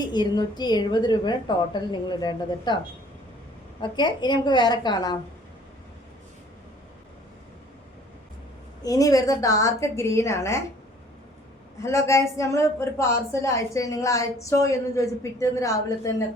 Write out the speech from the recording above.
270 രൂപയാണ് ടോട്ടൽ നിങ്ങൾ ഇടേണ്ടത് കേട്ടോ. ഓക്കെ, ഇനി നമുക്ക് വേറെ കാണാം. ഇനി വരുന്ന ഡാർക്ക് ഗ്രീൻ ആണ്. ഹലോ ഗൈസ്, നമ്മൾ ഒരു പാർസൽ അയച്ചു, നിങ്ങൾ അയച്ചോ എന്ന് ചോദിച്ച് പിറ്റേന്ന് രാവിലെ തന്നെ.